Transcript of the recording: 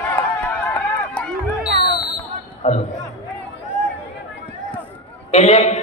Hello.